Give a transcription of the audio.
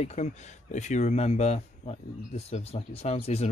Sacrum, but if you remember, like this is like it sounds, these are